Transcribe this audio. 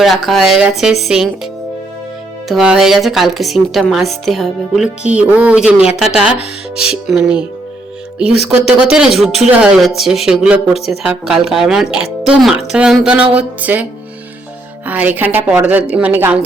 রাখা হয়ে গেছে, সিঙ্ক ধোয়া হয়ে গেছে, কালকে সিঙ্কটা মাজতে হবে। ওগুলো কি? ও ওই যে নেতাটা মানে ইউজ করতে করতে না ঝুরঝুরে হয়ে যাচ্ছে, সেগুলো পড়ছে। থাক কালকে। আমার এত মাথা যন্ত্রণা করছে। আর এখানটা পর্দা মানে গামছা।